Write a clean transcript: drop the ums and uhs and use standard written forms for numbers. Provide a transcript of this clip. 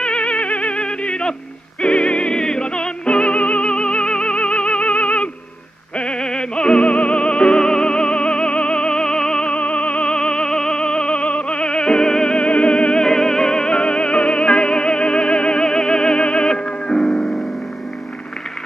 Gelido spirano non che more.